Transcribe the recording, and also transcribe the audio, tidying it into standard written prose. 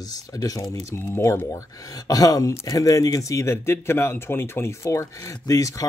Additional means more. And then you can see that it did come out in 2024. These